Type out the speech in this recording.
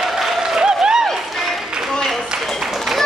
Royalston.